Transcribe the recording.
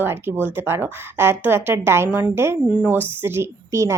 আর কি বলতে পারো। তো একটা ডায়মন্ডের নোজ পিন।